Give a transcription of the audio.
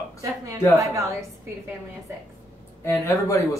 Definitely under $5 to feed a family of 6. And everybody was